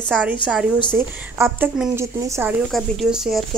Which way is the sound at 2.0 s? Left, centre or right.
Right.